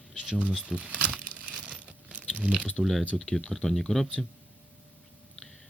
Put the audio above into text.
Що у нас тут? Воно поставляється в такій от картонній коробці.